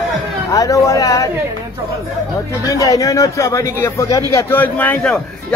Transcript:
I don't want that. Not to bring any no trouble. You forget the ghetto is mine. So.